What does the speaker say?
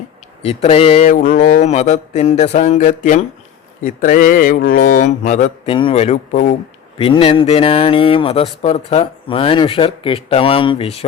ഇത്രയേ ഉള്ളോ മതത്തിന്റെ സാങ്കത്യം, ഇത്രയേ ഉള്ളോ മതത്തിൻ വലുപ്പവും. പിന്നെന്തിനാണീ മതസ്പർദ്ധ മാനുഷർക്കിഷ്ടമാം?